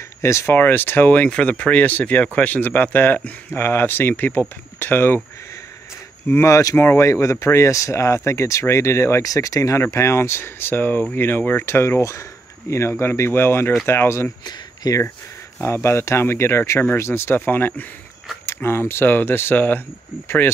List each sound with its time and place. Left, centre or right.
0.2 s speech: left
0.6 s speech: left
6.4 s speech: left
9.2 s speech: left
14.4 s speech: left
15.6 s speech: left